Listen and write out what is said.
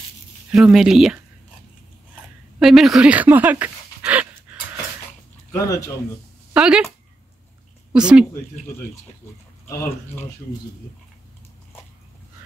რომელია? აი მე როგორი ხმა აქვს? განაჭამნა. აგე? უსმი. ხო, ეხლა დაიწყო ხო. აღარ შეუძლია.